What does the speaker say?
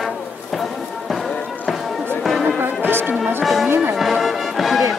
なんか景色に混じって見えないね。綺麗。